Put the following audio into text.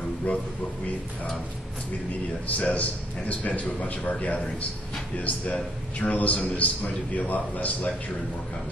Who wrote the book We the Media, says, and has been to a bunch of our gatherings, is that journalism is going to be a lot less lecture and more conversation.